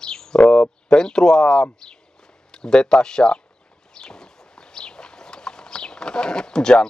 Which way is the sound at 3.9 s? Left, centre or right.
Centre.